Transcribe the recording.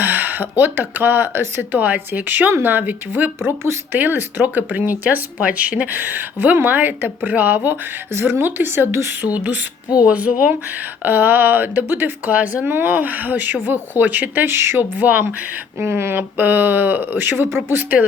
От така ситуація. Якщо навіть ви пропустили строки прийняття спадщини, ви маєте право звернутися до суду з позовом, де буде вказано, що ви хочете, щоб ви пропустили.